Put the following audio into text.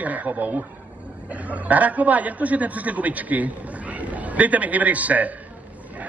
Hrachovou. Hrachová, jak to, že nepřišly gumičky? Dejte mi hybrise.